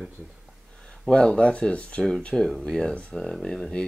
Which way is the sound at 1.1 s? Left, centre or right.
Centre.